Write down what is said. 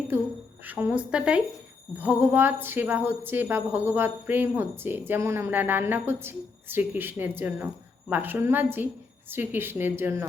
কিন্তু সমস্তটাই ভগবত সেবা হচ্ছে বা ভগবত প্রেম হচ্ছে। যেমন আমরা রান্না করছি শ্রীকৃষ্ণের জন্য, বাসন মাজছি শ্রীকৃষ্ণের জন্য।